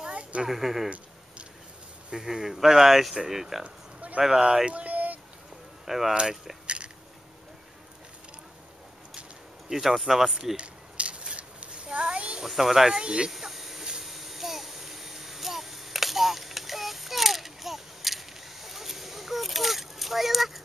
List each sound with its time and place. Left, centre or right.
0.1 s a sound: right
0.5 s speech: centre
2.0 s speech: centre
3.6 s a sound: right
4.2 s speech: centre
4.6 s a sound: right
5.9 s speech: centre
9.7 s speech: centre
10.5 s scissors: right
12.4 s speech: centre
13.0 s speech: centre
13.3 s a sound: centre